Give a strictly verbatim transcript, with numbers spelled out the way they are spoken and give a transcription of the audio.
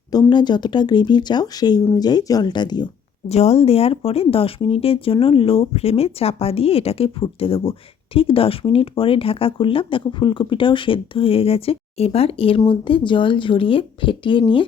তোমরা যতটা gravy chow সেই অনুযায়ী জলটা দিও। জল দেওয়ার পরে দশ মিনিটের জন্য লো ফ্লেমে চাপা দিয়ে এটাকে ফুটতে দেবো। ঠিক দশ মিনিট পরে ঢাকা খুললাম, দেখো ফুলকপিটাও সেদ্ধ হয়ে গেছে। এবার এর মধ্যে জল ঝরিয়ে ফেটিয়ে নিয়ে।